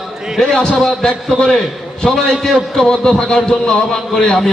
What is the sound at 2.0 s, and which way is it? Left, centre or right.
Speech, centre.